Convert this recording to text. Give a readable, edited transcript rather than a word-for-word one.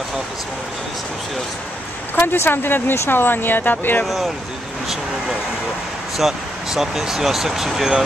ხალხის მომიჯნის შეასრულებს. თქვენთვის რამდენად მნიშვნელოვანია დაპირება? არა არის დიდი მნიშვნელობა, იმიტომ რომ საპენსიო ასაკში ჯერ არ.